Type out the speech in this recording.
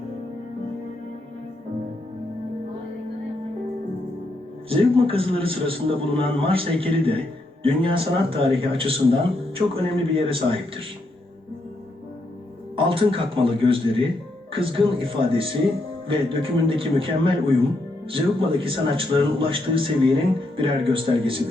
Zeugma kazıları sırasında bulunan Mars heykeli de dünya sanat tarihi açısından çok önemli bir yere sahiptir. Altın kakmalı gözleri, kızgın ifadesi ve dökümündeki mükemmel uyum, Zeugma'daki sanatçıların ulaştığı seviyenin birer göstergesidir.